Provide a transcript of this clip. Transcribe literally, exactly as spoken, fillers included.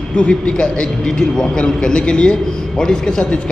To fifty का एक detail walk around करने के लिए। और इसके साथ इसका।